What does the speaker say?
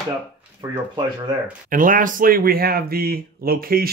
up for your pleasure there. And lastly, we have the location.